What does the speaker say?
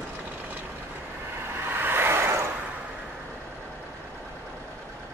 (no speech)